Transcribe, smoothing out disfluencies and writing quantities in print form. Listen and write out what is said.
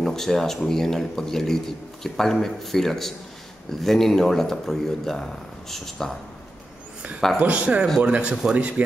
Αμινοξέα, ας πούμε, ή ένα λιποδιαλύτη, και πάλι με επιφύλαξη. Δεν είναι όλα τα προϊόντα σωστά. Πώς μπορεί να ξεχωρίσει ποια